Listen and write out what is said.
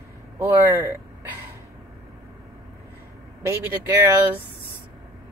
Or maybe the girls.